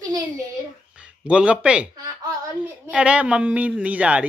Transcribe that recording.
ले। गोलगप्पे? हाँ, और अरे मम्मी नहीं जा रही।